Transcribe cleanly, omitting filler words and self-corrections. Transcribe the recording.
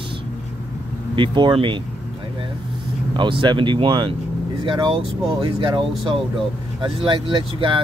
Before me. Hey, man. I was 71. He's got an old soul. He's got an old soul, though. I just like to let you guys.